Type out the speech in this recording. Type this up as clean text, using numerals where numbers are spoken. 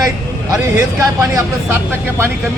अरे हेच काय पाणी आपलं 7% पाणी कमी.